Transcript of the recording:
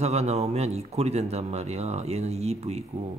가 나오면 equal이 된단 말이야. 얘는 2V고.